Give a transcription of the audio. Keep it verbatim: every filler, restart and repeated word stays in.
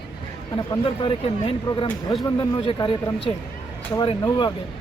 અને પંદર તારીખે મેઇન પ્રોગ્રામ ધ્વજવંદનનો જે કાર્યક્રમ છે સવારે નવ વાગે.